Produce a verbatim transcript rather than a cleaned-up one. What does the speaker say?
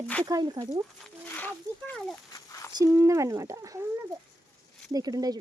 పెద్ద కాయలు కాదు, చిన్నవి అనమాట. ఇక్కడ ఉండే.